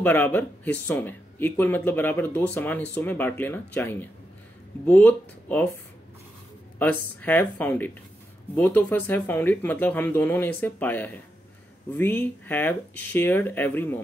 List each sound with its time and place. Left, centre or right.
0.0 s speech: centre
6.8 s speech: centre